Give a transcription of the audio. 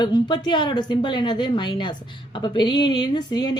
36ஓட symbol என்னது? Minus. அப்போ பெரிய எண்ணிலிருந்து சிறிய.